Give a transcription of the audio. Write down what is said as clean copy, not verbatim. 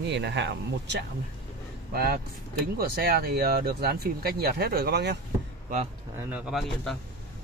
Nghỉ là hạ một chạm này. Và kính của xe thì được dán phim cách nhiệt hết rồi các bác nhé. Vâng, nên là các bác yên tâm.